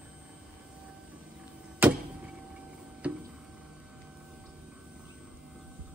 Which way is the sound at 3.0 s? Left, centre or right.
Centre.